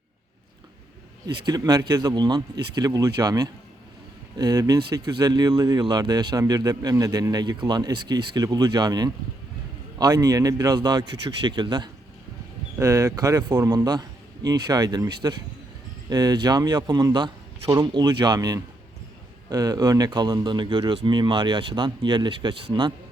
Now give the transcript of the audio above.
İskilip merkezde bulunan İskilip Ulu Cami, 1850'li yıllarda yaşanan bir deprem nedeniyle yıkılan eski İskilip Ulu Camii'nin aynı yerine biraz daha küçük şekilde kare formunda inşa edilmiştir. Cami yapımında Çorum Ulu Camii'nin örnek alındığını görüyoruz mimari açıdan, yerleşke açısından.